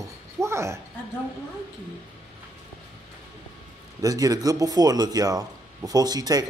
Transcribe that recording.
Why? I don't like it. Let's get a good before look, y'all. Before she take